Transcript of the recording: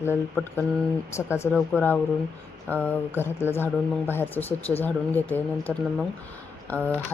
पटकन सकाळचं लवकर आवरून घरातलं झाडून मग बाहेरचं स्वच्छ झाडून घेते. नंतर मग.